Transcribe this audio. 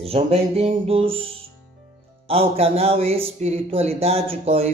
Sejam bem-vindos ao canal Espiritualidade com